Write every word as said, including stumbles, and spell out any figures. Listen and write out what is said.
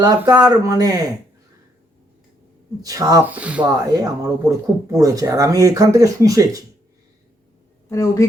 এলাকার মানে ছাপ বা এ আমার উপরে খুব পড়েছে, আর আমি এখান থেকে শুষেছি। মানে।